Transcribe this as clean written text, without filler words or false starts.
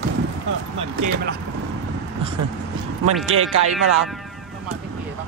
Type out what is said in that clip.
เหมือนเกมไหมล่ะ มันเกไกลมารับ ประมาณเป็นเกย์ปะ